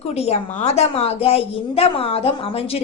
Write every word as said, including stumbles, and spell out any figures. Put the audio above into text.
கூடிய மாதமாக இந்த மாதம் அமைஞ்சிருக்கு.